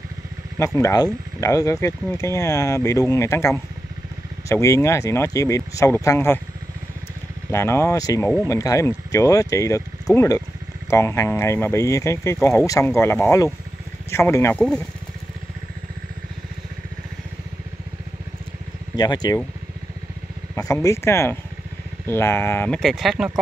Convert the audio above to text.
Nó cũng đỡ đỡ cái bị đuông này tấn công. Sầu riêng á, thì nó chỉ bị sâu đục thân thôi, là nó xì mủ, mình có thể mình chữa trị được, cứu nó được. Còn thằng này mà bị cái cổ hủ xong rồi là bỏ luôn, chứ không có đường nào cứu được. Giờ phải chịu. Mà không biết á, là mấy cây khác nó có.